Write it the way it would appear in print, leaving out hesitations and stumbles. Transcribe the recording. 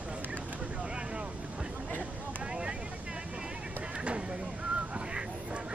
Come on, buddy.